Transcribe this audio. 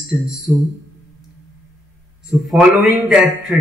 So following that